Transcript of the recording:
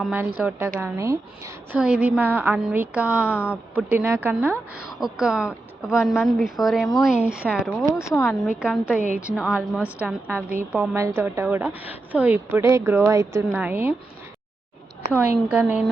Palm oil తోట కానీ. So ఇది మా అన్విక పుట్టిన కన్నా ఒక 1 మంత్ బిఫోర్ ఏమో వేసారు. సో అన్విక అంత ఏజ్ ఆల్మోస్ట్ అది పామాయిల్ తోట కూడా. సో ఇప్పుడే గ్రో అవుతున్నాయి. సో ఇంకా నేను.